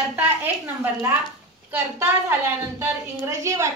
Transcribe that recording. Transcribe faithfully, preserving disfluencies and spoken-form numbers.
कर्ता एक नंबरला. कर्ता झाल्यानंतर इंग्रजी वाक्य.